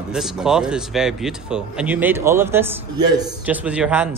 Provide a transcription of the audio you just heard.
This cloth is very beautiful. And you made all of this? Yes. Just with your hands?